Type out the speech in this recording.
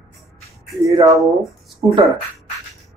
ये रहा वो स्कूटर।